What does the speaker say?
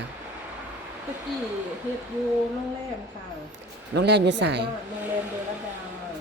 ตะกี้เฮ็ดอยู่โรงแรมค่ะ โรงแรมอยู่ไส โรงแรมเดลดา